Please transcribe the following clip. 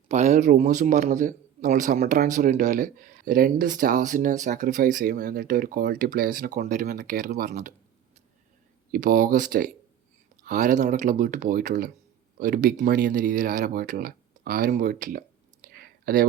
പല റൂമേഴ്സും പറഞ്ഞത് നമ്മൾ സമ്മർ ട്രാൻസ്ഫർ വിൻഡോയിൽ രണ്ട് സ്റ്റാർസിനെ സാക്രിഫൈസ് ചെയ്യും, എന്നിട്ട് ഒരു ക്വാളിറ്റി പ്ലേയേഴ്സിനെ കൊണ്ടുവരുമെന്നൊക്കെയായിരുന്നു പറഞ്ഞത്. ഇപ്പോൾ ഓഗസ്റ്റായി. ആരാ നമ്മുടെ ക്ലബ്ബ് വിട്ട് പോയിട്ടുള്ളത്? ഒരു ബിഗ് മണി എന്ന രീതിയിൽ ആരാ പോയിട്ടുള്ളത്? ആരും പോയിട്ടില്ല. അതേപോലെ.